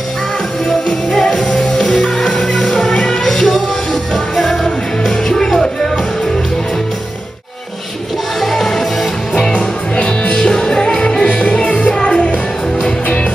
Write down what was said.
I'm your Venus, I'm your fire, your desire. Here we go, girl. She got it. Baby, she's got it.